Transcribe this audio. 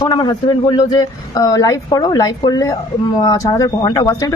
তখন আমার হাজব্যান্ড বললো যে লাইভ করো, লাইভ করলে 4000 ঘন্টা ওয়াচ টাইমটা।